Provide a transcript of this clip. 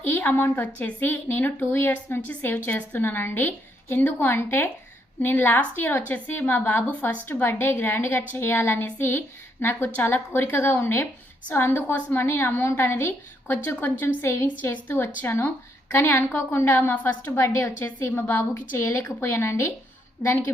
ఈ అమౌంట్ వచ్చేసి నేను 2 ఇయర్స్ నుంచి సేవ్ చేస్తున్నానండి. ఎందుకు అంటే నేను లాస్ట్ ఇయర్ వచ్చేసి మా బాబు ఫస్ట్ బర్త్డే గ్రాండ్గా చేయాలనేసి నాకు చాలా కోరికగా ఉండే. సో అందుకోసమని నేను అమౌంట్ అనేది కొంచెం కొంచెం సేవింగ్స్ చేస్తూ వచ్చాను. కానీ అనుకోకుండా మా ఫస్ట్ బర్త్డే వచ్చేసి మా బాబుకి చేయలేకపోయానండి. దానికి.